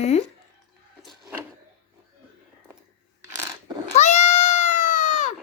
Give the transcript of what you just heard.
Hayır!